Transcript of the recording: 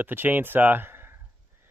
With the chainsaw.